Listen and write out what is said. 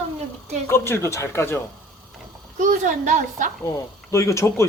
음료 밑에 껍질도 잘 까져. 그거서 안 나왔어? 어, 너 이거 접고.